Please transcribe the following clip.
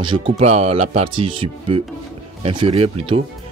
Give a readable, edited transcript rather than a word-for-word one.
Je coupe la partie inférieure plutôt.